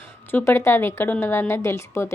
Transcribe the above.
చూపెడితే అది ఎక్కడ ఉన్నది అన్నది తెలిసిపోతుంది.